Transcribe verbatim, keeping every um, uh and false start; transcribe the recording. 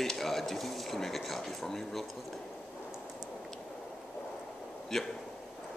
Hey, uh, do you think you can make a copy for me real quick? Yep.